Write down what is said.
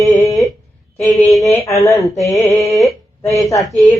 ठेविले अनंते तैसाची.